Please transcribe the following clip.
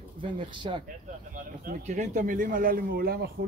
ונחשק. אנחנו מכירים את המילים הללו מעולם החולין.